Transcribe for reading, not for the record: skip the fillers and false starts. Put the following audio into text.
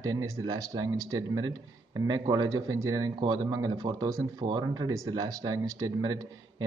10 is the last rank in state merit. MA College of Engineering Kothamangalam 4400 is the last rank in state merit.